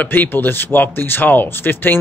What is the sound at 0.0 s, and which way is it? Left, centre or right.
Speech, left.